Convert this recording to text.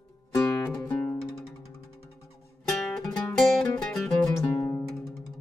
(no speech)